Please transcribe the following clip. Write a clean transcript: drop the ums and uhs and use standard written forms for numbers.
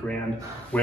Ground.